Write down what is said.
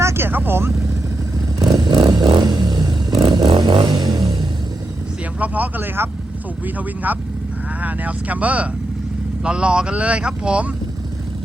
น่าเกลียดครับผม เสียงเพราะๆกันเลยครับ สูบ V-twin ครับ แนว Scrambler หล่อๆกันเลยครับผม